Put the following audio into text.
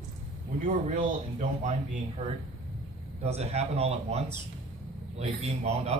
When you are real and don't mind being hurt, does it happen all at once? Like being wound up?